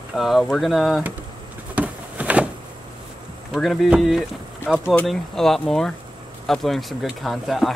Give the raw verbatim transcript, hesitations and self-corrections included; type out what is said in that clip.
Uh, we're gonna we're gonna be uploading a lot more, uploading some good content. I